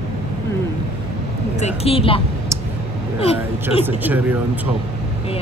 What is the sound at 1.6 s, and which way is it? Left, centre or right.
Speech, centre.